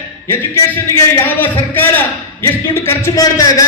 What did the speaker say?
ಎಜುಕೇಶನ್ಗೆ ಯಾವ ಸರ್ಕಾರ ಎಷ್ಟು ದುಡ್ಡು ಖರ್ಚು ಮಾಡ್ತಾ ಇದೆ.